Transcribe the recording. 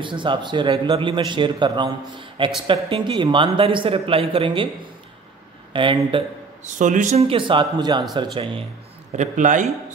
आपसे रेगुलरली मैं शेयर कर रहा हूँ, एक्सपेक्टिंग कि ईमानदारी से रिप्लाई करेंगे एंड सॉल्यूशन के साथ मुझे आंसर चाहिए। रिप्लाई।